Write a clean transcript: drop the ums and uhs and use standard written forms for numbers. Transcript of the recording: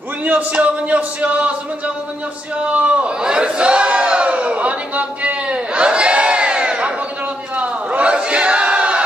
문 엽시오, 문 엽시오, 수문장우 문 엽시오. 아님과 함께 한복이 들어갑니다.